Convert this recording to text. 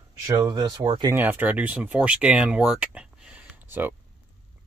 Show this working after I do some FORScan work. So.